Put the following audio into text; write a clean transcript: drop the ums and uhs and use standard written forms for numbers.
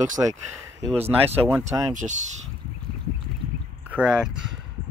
Looks like it was nice at one time, just cracked.